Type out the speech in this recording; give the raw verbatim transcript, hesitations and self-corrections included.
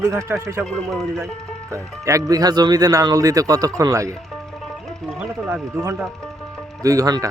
ঘাসটা সেই সবগুলো মরে মরে যায়। তাই। এক বিঘা জমিতে নাঙল দিতে কতক্ষণ লাগে? ওই দু ঘন্টা তো লাগে, দু ঘন্টা। দুই ঘন্টা।